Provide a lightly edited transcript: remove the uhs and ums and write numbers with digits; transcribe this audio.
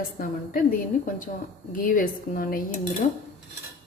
చేస్తున్నామంటే దీన్ని కొంచెం గీ వేసుకుందాం, నెయ్యి ఇందులో.